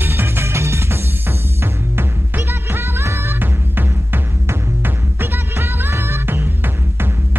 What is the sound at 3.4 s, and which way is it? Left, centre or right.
Music, right.